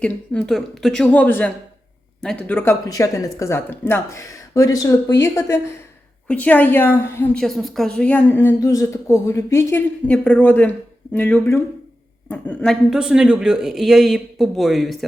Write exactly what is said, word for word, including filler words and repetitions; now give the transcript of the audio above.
Ну, то, то чого вже, знаєте, дурака включати, не сказати. Да. Вирішили поїхати. Хоча я, я вам чесно скажу, я не дуже такого любитель, я природи не люблю. Навіть не то, що не люблю, я її побоююся.